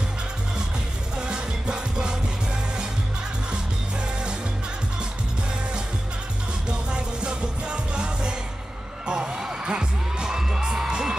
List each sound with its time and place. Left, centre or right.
1.2 s music: right
6.7 s music: right